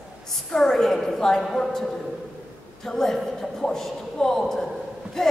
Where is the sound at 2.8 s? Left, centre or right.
Centre.